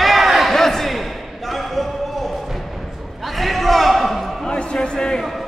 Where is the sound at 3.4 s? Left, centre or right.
Centre.